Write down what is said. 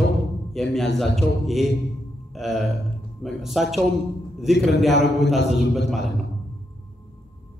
የሚያዛቸው ይሄ እሳቸውም ዚክር እንዲያደርጉ የታዘዙበት ማለት ነው።